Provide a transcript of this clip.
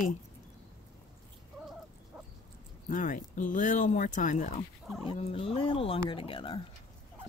All right, a little more time though. Leave them a little longer together.